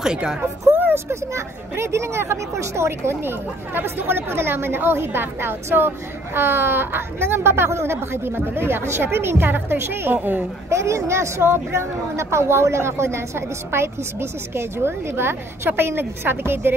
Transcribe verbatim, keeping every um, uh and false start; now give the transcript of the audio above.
Okay ka? Of course! Kasi nga, ready na nga kami for StoryCon eh. Tapos doon ko lang po nalaman na, oh, he backed out. So, uh, ah, nangamba pa ako noon na baka di matuloy ah. Kasi syempre main character siya eh. Oo. Pero yun nga, sobrang napawaw lang ako na sa, despite his busy schedule, di ba? Siya pa yung nagsabi kay Direk.